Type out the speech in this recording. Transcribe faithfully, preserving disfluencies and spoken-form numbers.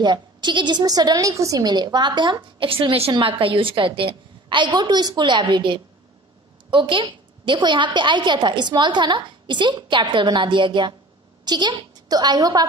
है, ठीक है, जिसमें सडनली खुशी मिले, वहां पे हम एक्सक्लेमेशन मार्क का यूज करते हैं। I go to school every day. Okay, देखो यहाँ पे आई क्या था, स्मॉल था ना, इसे कैपिटल बना दिया गया, ठीक है। तो I hope आप।